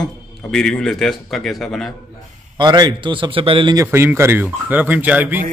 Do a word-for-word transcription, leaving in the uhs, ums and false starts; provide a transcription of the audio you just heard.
अभी रिव्यू लेते हैं सबका कैसा बना है। ऑलराइट, तो सबसे पहले लेंगे फ़हीम का रिव्यू। ज़रा फ़हीम चाय भी।